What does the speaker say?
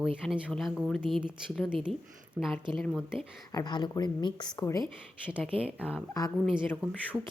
এখানে ঝোলা গুড় দিয়ে দিচ্ছিল দিদি নারকেলের মধ্যে, আর ভালো করে মিক্স করে সেটাকে আগুনে যেরকম শুকিয়ে।